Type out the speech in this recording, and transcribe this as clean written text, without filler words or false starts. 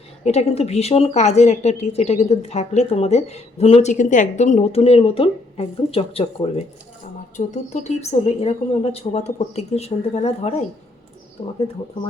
এটা কিন্তু ভীষণ কাজের একটা টিপস। এটা কিন্তু থাকলে তোমাদের ধুনুচি কিন্তু একদম নতুনের মতন একদম চকচক করবে। আমার চতুর্থ টিপস হলো, এরকম আমরা ছোবা তো প্রত্যেকদিন সন্ধ্যেবেলা ধরাই, তোমার।